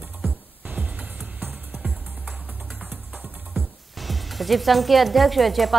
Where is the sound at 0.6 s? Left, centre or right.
Right.